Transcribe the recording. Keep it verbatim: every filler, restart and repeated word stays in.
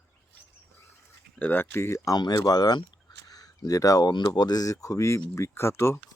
এটা একটি আমের বাগান, যেটা অন্ধ্রপ্রদেশে খুবই বিখ্যাত।